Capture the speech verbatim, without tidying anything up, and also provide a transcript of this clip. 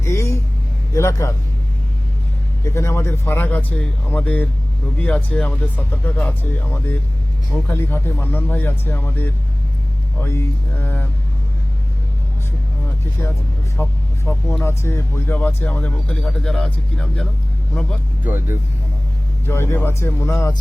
এই এলাকার এখানে আমাদের ফারাক আছে, আমাদের রবি আছে, আমাদের সাত্তার কাকা আছে, আমাদের মৌখালী ঘাটে মান্নান ভাই আছে, আমাদের ওই আহ, কে কে আছে, স্বপন আছে, ভৈরব আছে, আমাদের মৌখালী ঘাটে যারা আছে কি নাম যেন মুনব্বর, জয়দেব, জয়দেব আছে, মোনা আছে।